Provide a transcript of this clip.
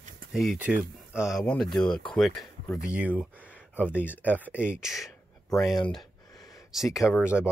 Hey YouTube, I want to do a quick review of these FH brand seat covers. I bought.